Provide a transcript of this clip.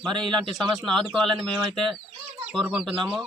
మరి ఇలాంటి సమస్యను ఆదుకోవాలని మేమైతే కోరుకుంటున్నాము.